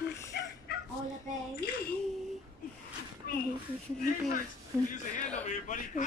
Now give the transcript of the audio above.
Hola, baby. Use a hand over here, buddy.